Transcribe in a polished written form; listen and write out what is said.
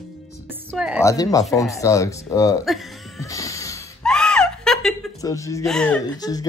I think my phone sucks. So she's gonna.